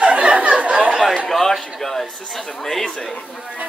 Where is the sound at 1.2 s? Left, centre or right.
Centre.